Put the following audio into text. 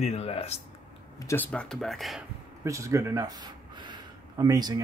Didn't last. Just back to back, which is good enough. Amazing.